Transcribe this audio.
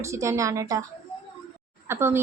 പിടിച്ചിട്ട് തന്നെയാണ് കേട്ടോ. അപ്പോൾ.